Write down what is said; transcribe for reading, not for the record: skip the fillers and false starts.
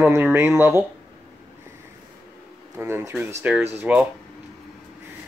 On your main level, and then through the stairs as well.